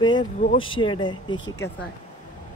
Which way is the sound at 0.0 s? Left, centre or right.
Centre.